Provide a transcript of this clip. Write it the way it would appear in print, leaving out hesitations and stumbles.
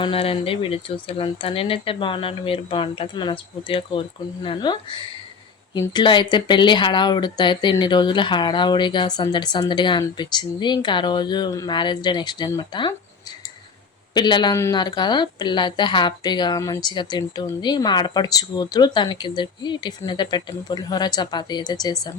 బాగున్నారండి వీడియో చూసేంత? నేనైతే బాగున్నాను, మీరు బాగుంటారు మనస్ఫూర్తిగా కోరుకుంటున్నాను. ఇంట్లో అయితే పెళ్ళి హడావుడితో అయితే ఇన్ని రోజులు హడావుడిగా సందడి సందడిగా అనిపించింది. ఇంకా ఆ రోజు marriage day next day అనమాట. పిల్లలు అన్నారు కదా, పిల్ల అయితే హ్యాపీగా మంచిగా తింటూ ఉంది. మా ఆడపడుచు కూతురు, తనకిద్దరికి టిఫిన్ అయితే పెట్టాము. పులిహోర చపాతీ అయితే చేసాము.